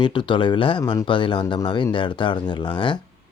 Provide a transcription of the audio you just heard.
Metre தொலைவில் மண் பாதையில் வந்தோம்னாவே இந்த இடத்த அடைஞ்சிடலாங்க.